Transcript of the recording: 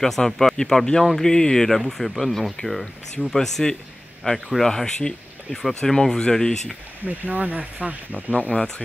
Super sympa. Il parle bien anglais et la bouffe est bonne, donc si vous passez à Kurahashi, il faut absolument que vous alliez ici. Maintenant on a faim. Maintenant on a très